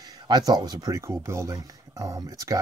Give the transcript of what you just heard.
I thought was a pretty cool building. It's got